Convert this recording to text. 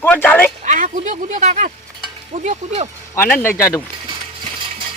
કોણ ચાલે? આ કૂદ્યો કૂદ્યો કાકા, કૂદ્યો કૂદ્યો. આનંદ નહીં જાદુ.